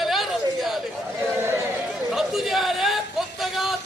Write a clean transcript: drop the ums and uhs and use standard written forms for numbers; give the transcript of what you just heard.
రద్దు చేయాలి, రద్దు చేయాలి. కొత్తగా.